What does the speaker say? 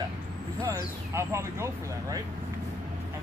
Because I'll probably go for that, right?